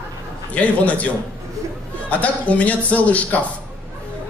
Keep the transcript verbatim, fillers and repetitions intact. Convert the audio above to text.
Я его надел. А так у меня целый шкаф.